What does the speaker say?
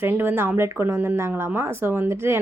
Friend வந்து omelette கொண்டு வந்திருந்தாங்களாமா. So வந்துட்டு.